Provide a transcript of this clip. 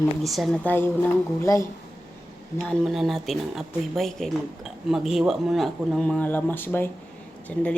Magisa na tayo ng gulay. Hinaan muna natin ang apoy, bay, kay maghiwa muna ako ng mga lamas, bay. Sandali.